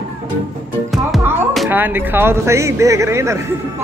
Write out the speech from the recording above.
खाओ खाओ। हाँ दिखाओ तो सही, देख रहे हैं इधर।